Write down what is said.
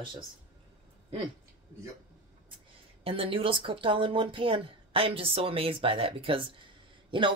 Delicious. Yep. And the noodles cooked all in one pan. I am just so amazed by that because, you know,